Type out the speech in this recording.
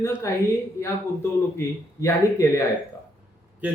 काही या गुंतवणुकी यांनी केल्या आहेत का?